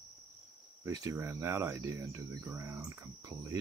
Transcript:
At least he ran that idea into the ground completely.